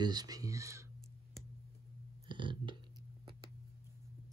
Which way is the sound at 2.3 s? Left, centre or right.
Centre.